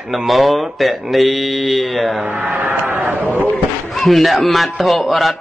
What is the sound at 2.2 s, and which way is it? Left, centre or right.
Speech, right.